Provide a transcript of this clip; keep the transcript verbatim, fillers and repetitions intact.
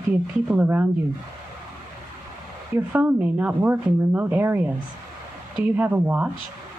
Of people around you. Your phone may not work in remote areas. Do you have a watch?